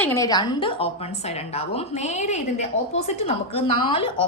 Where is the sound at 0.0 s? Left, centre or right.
Centre.